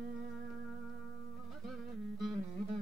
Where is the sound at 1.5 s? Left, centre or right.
Centre.